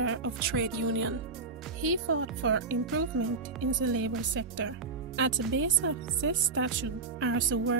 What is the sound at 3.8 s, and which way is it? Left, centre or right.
Speech, right.